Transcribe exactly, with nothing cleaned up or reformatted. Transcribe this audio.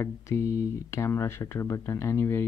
The camera shutter button anywhere.